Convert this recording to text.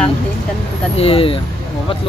Kan tuah. Aw, va tluk.